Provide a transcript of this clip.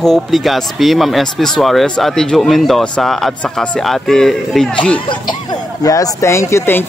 Hope Ligaspi, Ma'am SP Suarez, Ate Jo Mendoza, at saka si Ate Reggie. Yes, thank you, thank